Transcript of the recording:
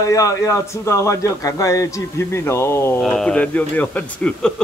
要吃到饭就赶快去拼命哦，不然就没有饭吃。